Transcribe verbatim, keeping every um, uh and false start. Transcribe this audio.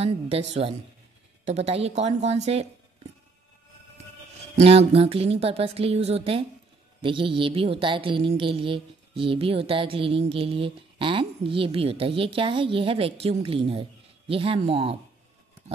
This one. तो बताइए कौन कौन से क्लीनिंग पर्पस के लिए यूज़ होते हैं। देखिए ये भी होता है क्लीनिंग के लिए, ये भी होता है क्लीनिंग के लिए, एंड ये भी होता है। ये क्या है? ये है वैक्यूम क्लीनर, ये है मॉप।